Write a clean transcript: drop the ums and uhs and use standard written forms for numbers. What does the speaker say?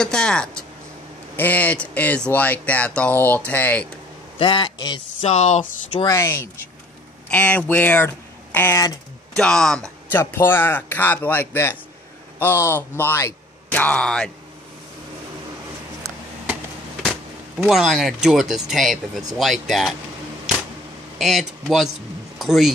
At that. It is like that, the whole tape. That is so strange and weird and dumb to put on a copy like this. Oh my god. What am I going to do with this tape if it's like that? It was created.